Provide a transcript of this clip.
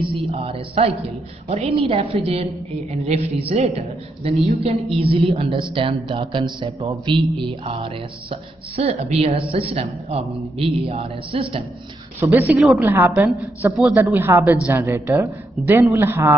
VCRS cycle or any refrigerant and refrigerator, then you can easily understand the concept of VARS system. So basically what will happen, suppose that we have a generator, then we'll